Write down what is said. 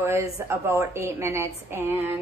Was about 8 minutes and